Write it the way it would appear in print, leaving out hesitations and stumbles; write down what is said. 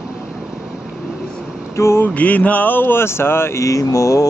Ko ginhawa sa imo.